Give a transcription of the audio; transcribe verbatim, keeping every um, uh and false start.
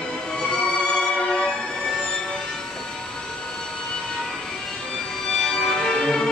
(no speech)